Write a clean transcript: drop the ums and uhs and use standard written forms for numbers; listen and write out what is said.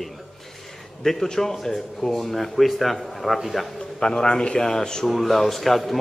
Detto ciò, con questa rapida panoramica sullo Sculpt.